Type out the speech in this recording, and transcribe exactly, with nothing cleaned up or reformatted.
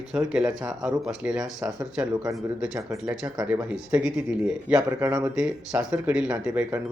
छळ केल्याचा आरोप असलेल्या सासरच्या लोकांविरुद्धच्या खटल्याच्या कार्यवाहीस स्थगिती दिली आहे. या प्रकरणामध्ये सासरकडील नातेवाईकांवर.